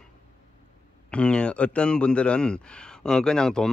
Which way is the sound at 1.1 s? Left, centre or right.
Centre.